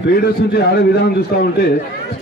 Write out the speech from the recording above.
3 days నుంచి ఆడే విధానం చూస్తూ ఉంటే.